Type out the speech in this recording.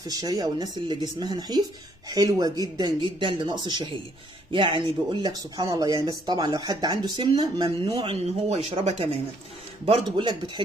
في الشهية أو الناس اللي جسمها نحيف، حلوة جدا جدا لنقص الشهية. يعني بيقول لك سبحان الله يعني، بس طبعا لو حد عنده سمنه ممنوع ان هو يشربها تماما. برضو بيقول لك بتحل.